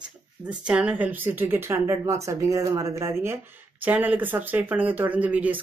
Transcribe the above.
This channel helps you to get 100 marks அப்படிங்கிறத மறந்துடாதீங்க. சேனலுக்கு சப்ஸ்கிரைப் பண்ணுங்கள். தொடர்ந்து வீடியோஸ்.